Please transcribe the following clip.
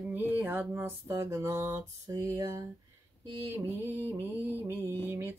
Ни одна стагнация. И ми, ми, ми, ми.